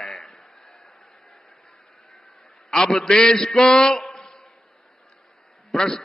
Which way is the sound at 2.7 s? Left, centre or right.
Centre.